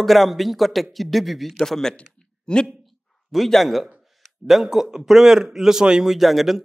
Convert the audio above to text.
Programme biñ ko teg ci début bi dafa metti. Nit buy jàng, da nga ko première leçon yi muy jàng da nga.